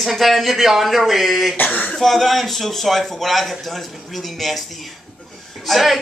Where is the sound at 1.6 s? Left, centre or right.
Left.